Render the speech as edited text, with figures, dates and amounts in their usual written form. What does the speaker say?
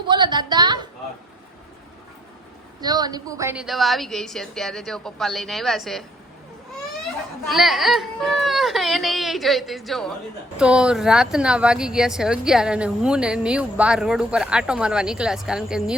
બોલો દાદા. જો નીપુભાઈની દવા આવી ગઈ છે અત્યારે, જો પપ્પા લઈને આવ્યા છે. લે, એને એ જોઈતી. જો તો રાતના વાગી ગયા છે 11 અને હું ને નીવ બાર રોડ ઉપર આટો મારવા નીકળ્યા છે, કારણ કે નીવ.